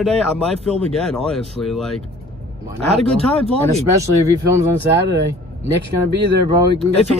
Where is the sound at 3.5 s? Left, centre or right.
Centre.